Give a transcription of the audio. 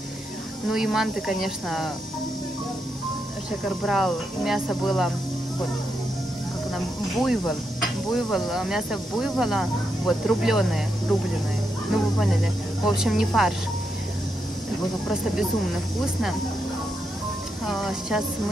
Ну и манты, конечно, Шекар брал, мясо было, вот, как она, буйвол, мясо буйвола, вот, рубленое, ну вы поняли, в общем, не фарш. Это было просто безумно вкусно. Сейчас мы